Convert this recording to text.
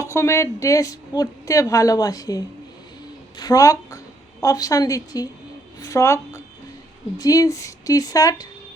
রকমের ড্রেস পরতে ভালোবাসে? ফ্রক, অপশান দিচ্ছি, frock, jeans, T shirt.